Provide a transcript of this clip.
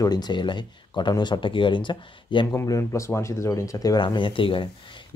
जोडिन्छ। यसलाई घटाउनु सट्टा के गरिन्छ? Am complement plus वानसित जोडिन्छ। त्यही भएर हामीले यहाँ त्यही गऱ्यौँ।